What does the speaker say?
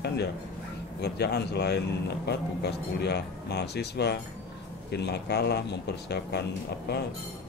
Kan ya pekerjaan selain apa tugas kuliah mahasiswa, bikin makalah, mempersiapkan apa.